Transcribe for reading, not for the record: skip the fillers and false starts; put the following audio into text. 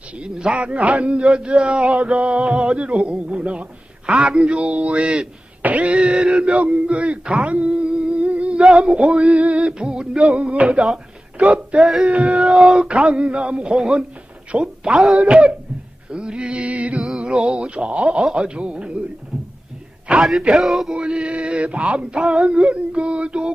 심상한 여자가 아니로구나. 항주의 일명의 강남호의 분명하다. 겁대여 강남홍은 족발은 흘리르로 좌중을 살펴보니 방탕은 그도.